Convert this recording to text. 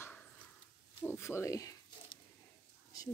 Hopefully.